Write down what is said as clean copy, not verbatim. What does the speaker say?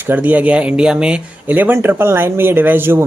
कर दिया गया है। इंडिया में 11,999 में ये डिवाइस जो वो।